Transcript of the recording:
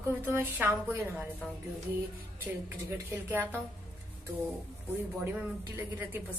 कभी तो मैं शाम को ही नहा लेता हूँ, क्योंकि क्रिकेट खेल के आता हूँ तो पूरी बॉडी में मिट्टी लगी रहती है।